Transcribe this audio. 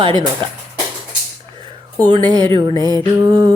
പാടി നോക്കാം. ഉണരുണരൂ.